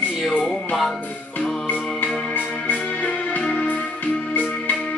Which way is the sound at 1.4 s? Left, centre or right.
Left.